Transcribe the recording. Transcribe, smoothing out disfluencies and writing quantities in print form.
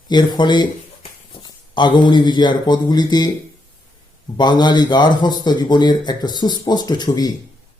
এর ফলে আগমনী বিজয়ার পদগুলিতে বাঙালি গার্হস্থ্য জীবনের একটা সুস্পষ্ট ছবি।